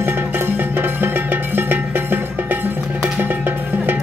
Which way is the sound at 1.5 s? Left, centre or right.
Right.